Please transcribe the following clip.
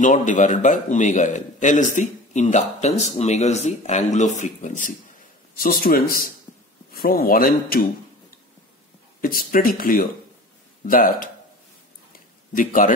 Naught divided by omega L. L is the inductance, omega is the angular frequency. So students, from 1 and 2, it's pretty clear that the current